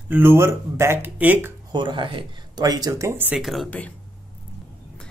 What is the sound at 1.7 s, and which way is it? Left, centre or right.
Speech, right.